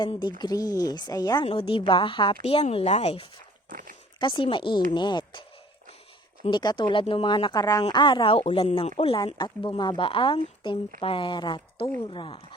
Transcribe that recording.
Degrees. Ayan, o diba? Happy ang life. Kasi mainit. Hindi katulad ng mga nakaraang araw, ulan ng ulan at bumaba ang temperatura.